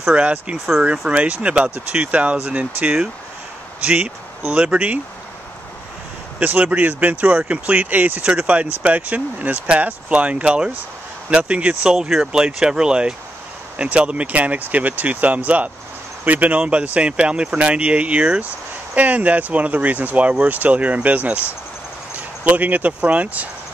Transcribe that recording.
For asking for information about the 2002 Jeep Liberty. This Liberty has been through our complete ASE certified inspection and has passed flying colors. Nothing gets sold here at Blade Chevrolet until the mechanics give it two thumbs up. We've been owned by the same family for 98 years, and that's one of the reasons why we're still here in business. Looking at the front,